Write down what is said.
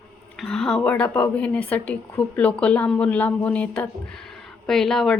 हा वडापाव घेण्यासाठी खूप लोक लांबून लांबून येतात. पहिला.